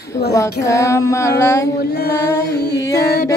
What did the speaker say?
Wa kama.